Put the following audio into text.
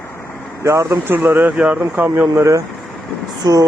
Yardım tırları, yardım kamyonları, su.